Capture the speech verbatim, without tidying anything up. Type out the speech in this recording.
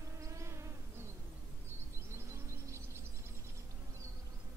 (no speech)